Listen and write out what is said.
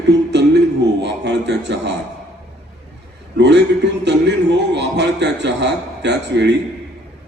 मिटून तल्लीन हो वाफाळत्या चहात, डोळे मिटून तल्लीन हो वाफाळत्या चहात, त्याच वेळी.